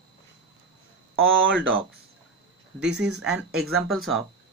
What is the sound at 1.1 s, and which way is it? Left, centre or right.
Speech, right.